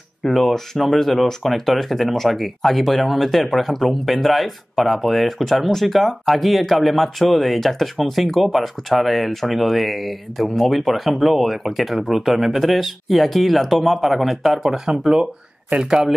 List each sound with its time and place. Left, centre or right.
0.2 s speech: centre
14.7 s speech: centre